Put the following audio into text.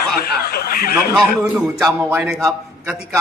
น้องๆหนูๆจำเอาไว้นะครับ กติกา